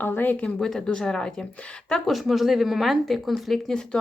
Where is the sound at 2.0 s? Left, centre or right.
Centre.